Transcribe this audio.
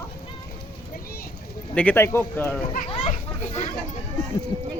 Digitay cooker.